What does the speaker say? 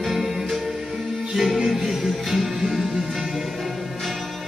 Κυρί, κυρία.